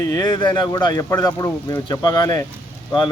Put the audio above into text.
ఏదైనా కూడా ఎప్పటికప్పుడు మేము చెప్పగానే వాళ్ళు.